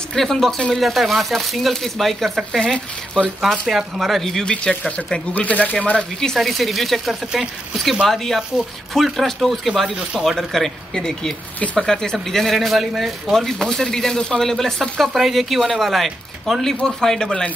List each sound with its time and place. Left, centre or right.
0.1 s speech: centre
2.6 s speech: centre
3.6 s speech: centre
4.5 s speech: centre
5.3 s speech: left
6.2 s speech: centre
16.8 s speech: centre